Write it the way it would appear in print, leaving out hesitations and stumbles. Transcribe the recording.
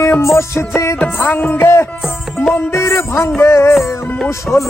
মসজিদ ভাঙ্গে, মন্দির ভাঙ্গে, মুসল।